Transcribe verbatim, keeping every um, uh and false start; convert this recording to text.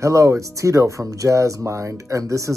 Hello, it's Tito from Jazzmind, and this is